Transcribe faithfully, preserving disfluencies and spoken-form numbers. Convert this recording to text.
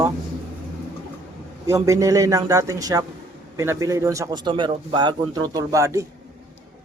Yung binili ng dating shop, pinabili doon sa customer, oh, bagong throttle body.